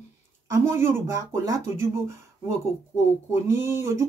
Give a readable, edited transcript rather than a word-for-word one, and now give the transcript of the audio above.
Àmọ́ Yorùbá kò látojúbọ, kò ní ojú.